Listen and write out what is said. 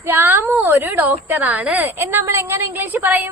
രാമു ഒരു ഡോക്ടറാണ് എന്ന് നമ്മൾ എങ്ങനെ ഇംഗ്ലീഷിൽ പറയും?